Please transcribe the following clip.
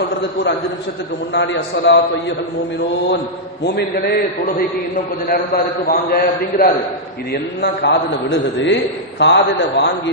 சொல்றதுக்கு ஒரு 5 நிமிஷத்துக்கு முன்னாடி அஸ்ஸலாத்து அய்யுஹல் மூமினூன், மூமின்களே தொழுகைக்கு இன்னும் கொஞ்ச நேரம் தான் இருக்கு வாங்க அப்படிங்கிறாரு. இது எல்லாம் காதுல விழுகுது. காதுல வாங்கி.